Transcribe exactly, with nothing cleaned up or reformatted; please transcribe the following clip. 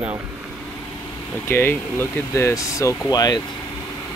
Now. Okay, look at this, so quiet.